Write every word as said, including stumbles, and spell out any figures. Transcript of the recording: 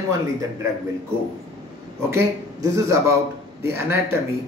Only the drug will go. Okay, this is about the anatomy.